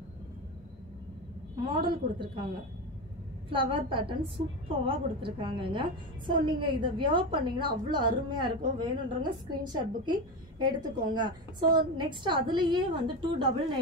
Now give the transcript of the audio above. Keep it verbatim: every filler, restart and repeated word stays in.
Model கொடுத்துருக்காங்க. Flower pattern சூப்பராக கொடுத்துருக்காங்கங்க. So நீங்கள் இதை வியர் பண்ணிங்கன்னா அவ்வளோ அருமையாக இருக்கும். வேணுன்றவங்க ஸ்க்ரீன்ஷாட் புக்கிங் எடுத்துக்கோங்க. ஸோ நெக்ஸ்ட் அதுலேயே வந்து two double nine.